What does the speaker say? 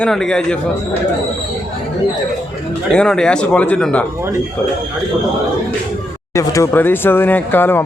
എങ്ങനെയുണ്ട് KGF? എങ്ങനെയുണ്ട്? Yash പൊളിച്ചിട്ടുണ്ടോ? KGF 2 പ്രതീക്ഷിച്ചതിനേക്കാളും.